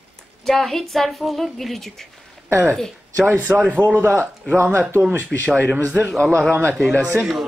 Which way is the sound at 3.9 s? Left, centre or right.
Right.